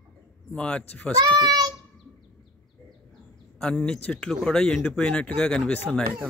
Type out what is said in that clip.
మార్చి 1కి అన్ని చెట్లు కూడా ఎండిపోయినట్టుగా కనిపిస్తున్నాయి.